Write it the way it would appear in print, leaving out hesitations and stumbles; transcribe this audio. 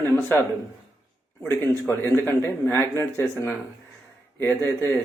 నిమిషాలు ఉడికించుకోవాలి. ఎందుకంటే మ్యాగ్నేట్ చేసిన ఏదైతే